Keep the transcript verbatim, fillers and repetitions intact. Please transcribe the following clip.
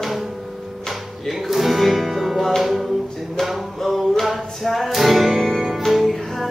ยังคงคิดระวังจะนำเอารักแท้นี้ไปให้